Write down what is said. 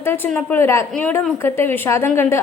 ചെന്നപ്പോൾ രാജ്ഞിയുടെ മുഖത്തെ വിഷാദം കണ്ട്.